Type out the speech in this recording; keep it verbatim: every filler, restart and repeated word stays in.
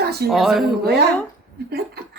하시면서 오는 거야?